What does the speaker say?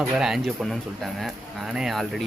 வேறு ஆன்ஜியோ பண்ணணும்னு சொல்லிட்டாங்க. நானே ஆல்ரெடி.